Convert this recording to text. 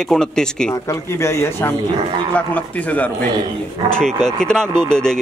1,29 की। हाँ, कल की ब्याई है शाम की, 1,29,000 रुपए की दी है। ठीक है, कितना दूध दे देगी?